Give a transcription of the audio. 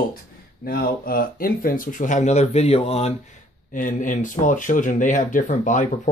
Now, infants, which we'll have another video on, and small children, they have different body proportions.